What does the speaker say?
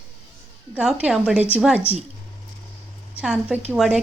गावठी आंबाड्याची भाजी. छानपैकी वड्या.